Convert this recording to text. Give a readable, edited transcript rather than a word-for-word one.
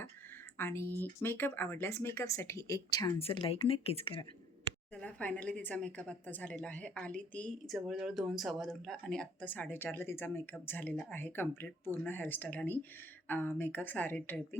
आणि मेकअप आवडल्यास मेकअपसाठी एक छानसं लाईक नक्कीच करा. चला, फायनली तिचा मेकअप आत्ता झालेला आहे. आली ती जवळजवळ 2, 2:15ला आणि आत्ता 4:30ला तिचा मेकअप झालेला आहे कंप्लीट, पूर्ण हेअरस्टाईल आणि मेकअप, सारी ड्रेपिंग.